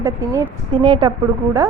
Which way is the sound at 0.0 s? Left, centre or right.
Centre.